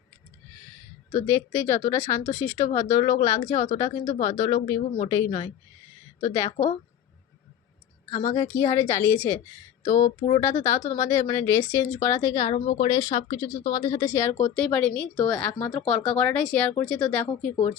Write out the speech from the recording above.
তো দেখতে যতটা শান্তশিষ্ট ভদ্রলোক লাগছে অতটা কিন্তু ভদ্রলোক বিভু মোটেই নয়। তো দেখো আমাকে কী হারে জ্বালিয়েছে। তো পুরোটা তো তাও তো তোমাদের মানে ড্রেস চেঞ্জ করা থেকে আরম্ভ করে সব কিছু তো তোমাদের সাথে শেয়ার করতেই পারিনি, তো একমাত্র কলকা করাটাই শেয়ার করছি। তো দেখো কী করছে।